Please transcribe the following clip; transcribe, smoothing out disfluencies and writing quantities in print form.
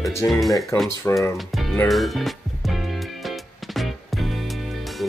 A gene that comes from Nerd.